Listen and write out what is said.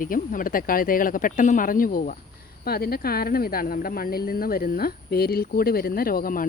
നമ്മുടെ തക്കാളി തൈകളൊക്കെ പെട്ടെന്ന് മറിഞ്ഞു പോവുക. അപ്പോൾ അതിന്റെ കാരണം ഇതാണ്, നമ്മുടെ മണ്ണിൽ നിന്ന് വരുന്ന വേരിൽ കൂടി വരുന്ന രോഗമാണ്.